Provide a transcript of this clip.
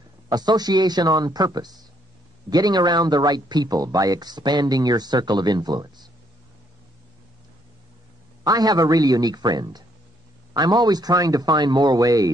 Association on purpose. Getting around the right people by expanding your circle of influence. I have a really unique friend. I'm always trying to find more ways.